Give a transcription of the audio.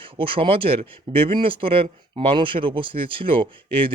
ও সমাজের বিভিন্ন স্তরের মানুষের উপস্থিতি ছিল এই।